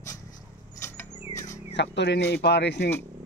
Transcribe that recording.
Sakto din ni ipares ning.